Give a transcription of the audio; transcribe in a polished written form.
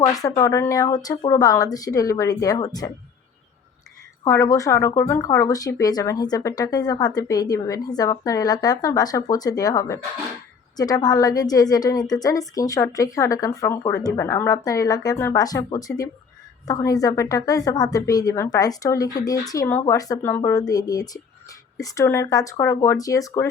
হোয়াটসঅ্যাপে অর্ডার নেওয়া হচ্ছে, পুরো বাংলাদেশে ডেলিভারি দেওয়া হচ্ছে। ঘরে বসে অর্ডার করবেন, ঘরে বসেই পেয়ে যাবেন। হিজাবের টাকা হিজাব হাতে পেয়ে দিবেন। হিজাব আপনার এলাকায় আপনার বাসায় পৌঁছে দেওয়া হবে। যেটা ভালো লাগে, যে যেটা নিতে চান স্ক্রিনশট রেখে অর্ডার কনফার্ম করে দিবেন। আমরা আপনার এলাকায় আপনার বাসায় পৌঁছে দিব, তখন হিজাবের টাকা হিজাব হাতে পেয়ে দিবেন। প্রাইসটাও লিখে দিয়েছি, ইমো হোয়াটসঅ্যাপ নম্বরও দিয়ে দিয়েছি। স্টোনের কাজ করা গর্জিয়াস করে।